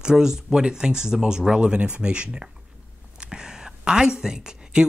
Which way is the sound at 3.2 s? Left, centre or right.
Centre.